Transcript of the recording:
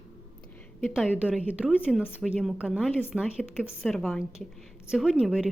Вітаю, дорогі друзі, на своєму каналі Знахідки в серванті. Сьогодні вирішила